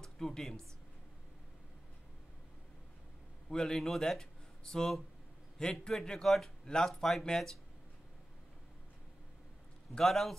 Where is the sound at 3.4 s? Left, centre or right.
Centre.